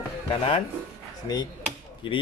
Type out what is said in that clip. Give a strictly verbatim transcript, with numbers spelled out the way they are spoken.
Kanan, sini, kiri.